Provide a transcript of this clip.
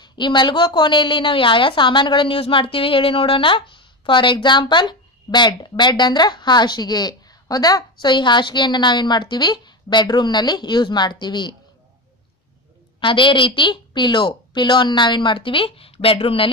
ಈ ಮಲಗುವ ಕೋಣೆಯಲ್ಲಿ ನಾವು ಯಾವ ಯಾವ ಸಾಮಾನುಗಳನ್ನು ಯೂಸ್ ಮಾಡ್ತೀವಿ ಹೇಳಿ ನೋಡೋಣ. For example bed. Bed ಅಂದ್ರೆ ಹಾಸಿಗೆ, ಹೌದಾ? ಸೊ ಈ ಹಾಸಿಗೆಯನ್ನು ನಾವೇನ್ ಮಾಡ್ತೀವಿ? ಬೆಡ್ರೂಮ್ನಲ್ಲಿ ಯೂಸ್ ಮಾಡ್ತೀವಿ. ಅದೇ ರೀತಿ ಪಿಲೋ. ಪಿಲೋನ ನಾವೇನ್ ಮಾಡ್ತೀವಿ? ಬೆಡ್ರೂಮ್ನಲ್ಲಿ.